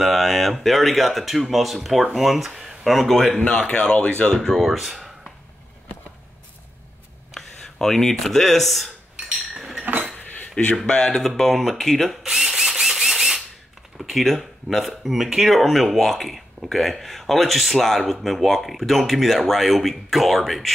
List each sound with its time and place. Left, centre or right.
0.0 s speech: centre
3.3 s speech: left
4.4 s speech: centre
7.3 s speech: centre
9.5 s cutlery: centre
10.5 s speech: centre
12.2 s drill: centre
13.9 s speech: centre